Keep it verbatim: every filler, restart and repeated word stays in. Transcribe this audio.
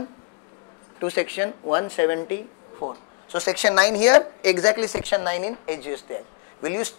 To section one seventy-four. So section nine here, exactly section nine in S G S T Act. Will you